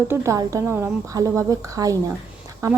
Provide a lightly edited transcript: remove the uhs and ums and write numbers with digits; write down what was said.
তো ডালটা না ওরম ভালোভাবে খাই না। আমার।